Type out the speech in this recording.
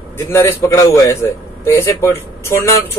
जितना रेस पकड़ा हुआ है ऐसे, तो ऐसे छोड़ना।